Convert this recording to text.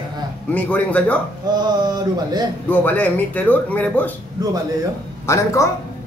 Mi goreng sajo? 12. 12, mi telur, mi rebus? 12 yo. A nan ko?